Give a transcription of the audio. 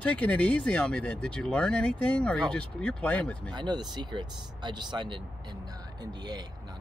Taking it easy on me then. Did you learn anything, or you're playing with me? I know the secrets. I just signed an NDA,